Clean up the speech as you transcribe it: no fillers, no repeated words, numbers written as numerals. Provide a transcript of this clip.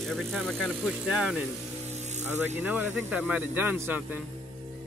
Every time I kind of pushed down, and I was like, you know what, I think that might have done something.